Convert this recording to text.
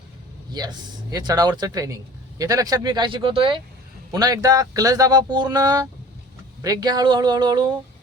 Yes, हे चढावरचं training. येते लक्षात मी काय शिकवतोय? पुन्हा एकदा क्लच दाबा पूर्ण, ब्रेक घ्या हळूहळू हळूहळू.